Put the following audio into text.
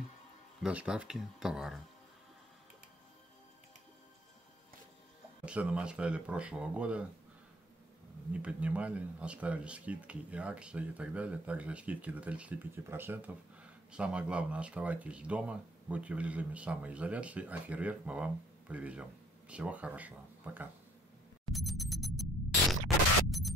Доставки товара. Цены мы оставили прошлого года, не поднимали, оставили скидки и акции и так далее. Также скидки до 35%. Самое главное, оставайтесь дома, будьте в режиме самоизоляции, а фейерверк мы вам привезем. Всего хорошего. Пока.